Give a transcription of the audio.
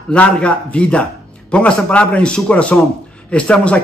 Larga vida. Ponga esta palabra en su corazón. Estamos aquí.